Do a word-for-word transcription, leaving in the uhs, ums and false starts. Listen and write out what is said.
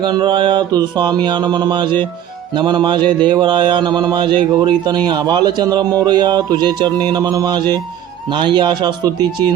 गणराया तुझ स्वामी नमन माझे. नमन माझे देवराया, नमन माझे गौरी तनया बालचंद्र मोरया, तुझे चरणी नमन माझे. नाही आशा स्तुतीची.